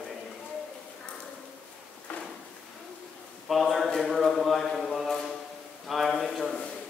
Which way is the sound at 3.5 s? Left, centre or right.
Centre.